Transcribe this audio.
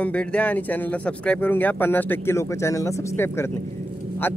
भेट द्या आणि चॅनलला सबस्क्राईब करून घ्या. 50% लोक चॅनलला सबस्क्राईब करत नाही.